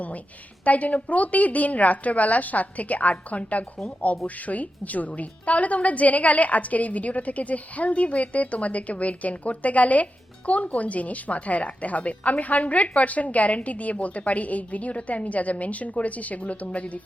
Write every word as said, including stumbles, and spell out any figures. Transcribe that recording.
ঘুমোই। তাই জন্য প্রতিদিন রাত্রেবেলা সাত থেকে আট ঘন্টা ঘুম অবশ্যই জরুরি। তাহলে তোমরা জেনে গেলে আজকের এই ভিডিওটা থেকে যে হেলদি ওয়েতে তোমাদেরকে ওয়েট গেইন করতে গেলে কোন কোন জিনিস মাথায় রাখতে হবে। আমি hundred percent guarantee দিয়ে বলতে পারি, এই ভিডিওটাতে আমি যা যা মেনশন করেছি সেগুলো তোমরা যদি